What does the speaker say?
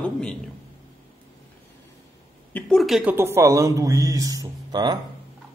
Alumínio. E por que que eu estou falando isso, tá?